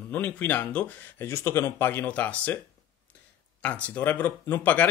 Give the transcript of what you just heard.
Non inquinando, è giusto che non paghino tasse, anzi dovrebbero non pagare.